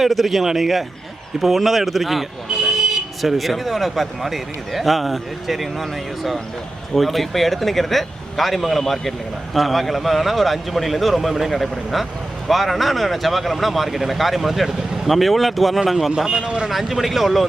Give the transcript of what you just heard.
எடுத்திருக்கீங்களா நீங்கள்? இப்போ ஒன்று தான் எடுத்திருக்கீங்க. சரி சரி. இருக்குது, ஒரு 10 மாடு இருக்குது. ஆ. சரி, இன்னொன்று யூஸ் ஆகும். ஓகே. நம்ம இப்போ எடுத்து நிற்கிறது காரிமங்கலம் மார்க்கெட்லங்கண்ணா. செவ்வாய்க்கிழமை ஆனால் ஒரு 5 மணிலேருந்து ஒரு 9 மணி நடைபெறுங்கண்ணா. வாரம்னா நான் செவ்வாய்க்கிழமைனா மார்க்கெட் காரிமங்கலத்தில் எடுத்துருக்கோம். நம்ம எவ்வளோ நேரத்துக்கு வரணும் நாங்கள் வந்தோம்? நம்ம ஒரு 5 மணிக்குள்ள உள்ள.